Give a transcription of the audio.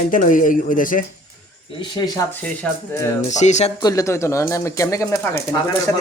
আনতেন ওই দেশে? এই সেই স্বাদ, সেই স্বাদ। সেই স্বাদ করলে তো হইতো না, আপনি কেমনে কেমনে ফাঁকাইতেন এগুলোর সাথে?